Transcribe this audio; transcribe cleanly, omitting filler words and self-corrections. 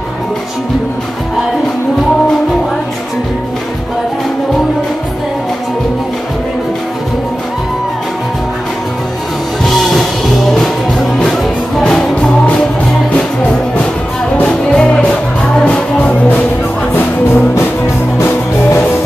With you, I didn't know what to do, but I noticed that I didn't really feel. I go away, you ride home every day. I don't beg, I don't borrow, I steal.